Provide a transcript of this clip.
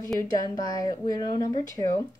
Review done by Weirdo Number 2.